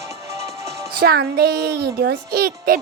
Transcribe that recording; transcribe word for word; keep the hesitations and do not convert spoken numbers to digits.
Şu anda iyi gidiyoruz. İlk de.